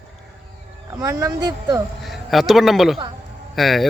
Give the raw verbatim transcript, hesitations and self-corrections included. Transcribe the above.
আমার নাম দীপ্ত। হ্যাঁ, তোমার নাম বলো। হ্যাঁ।